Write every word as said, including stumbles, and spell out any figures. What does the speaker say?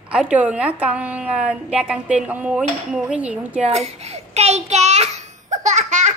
Ở trường á, con ra căng tin con mua mua cái gì con chơi? Cây ca.